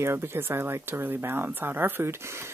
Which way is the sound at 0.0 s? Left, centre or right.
Right.